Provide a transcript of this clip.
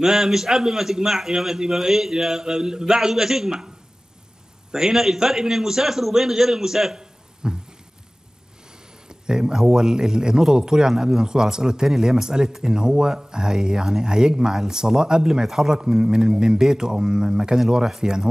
ما مش قبل ما تجمع، يبقى إيه بعده يبقى تجمع. فهنا الفرق بين المسافر وبين غير المسافر. هو النقطة دكتور، يعني قبل ما ندخل على السؤال الثاني اللي هي مسألة إن هو يعني هيجمع الصلاة قبل ما يتحرك من بيته أو من المكان اللي هو رايح فيه، يعني.